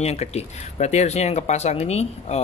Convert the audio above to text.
Yang gede. Berarti harusnya yang kepasang ini.